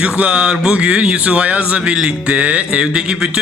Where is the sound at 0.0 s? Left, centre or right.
Right.